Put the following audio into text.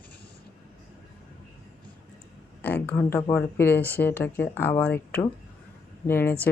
1 ঘন্টা পর ফিরে এসে এটাকে আবার একটু নেড়ে।